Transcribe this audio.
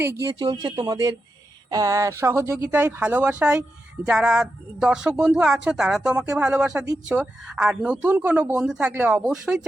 এগিয়ে চলছে তোমাদের সহযোগিতায়, ভালোবাসায়। যারা দর্শক বন্ধু আছো তারা তো আমাকে ভালোবাসা দিচ্ছ, আর নতুন কোনো বন্ধু থাকলে অবশ্যই।